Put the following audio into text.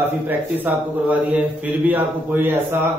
काफी प्रैक्टिस आपको करवा दी है, फिर भी आपको कोई ऐसा